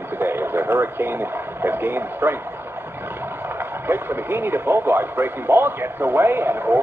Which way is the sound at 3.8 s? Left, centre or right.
Right.